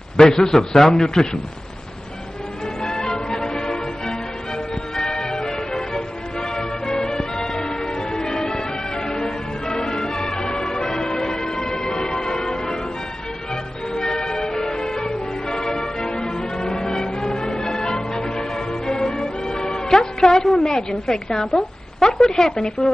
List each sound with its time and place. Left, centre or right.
0.2 s a man's voice: centre
2.8 s music: centre
12.2 s change ringing: centre
13.5 s music: centre
20.6 s a woman's voice: centre